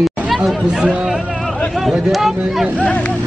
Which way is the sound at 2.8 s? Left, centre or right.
Left.